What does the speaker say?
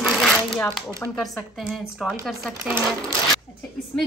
है, ये आप ओपन कर सकते हैं, इंस्टॉल कर सकते हैं। अच्छा, इसमें।